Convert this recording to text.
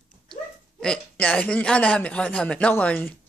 Yeah, I think I have a hard time, but no worries.